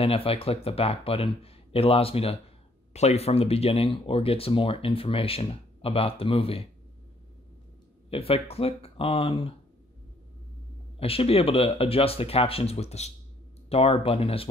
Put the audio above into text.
Then if I click the back button, it allows me to play from the beginning or get some more information about the movie. If I click on, I should be able to adjust the captions with the star button as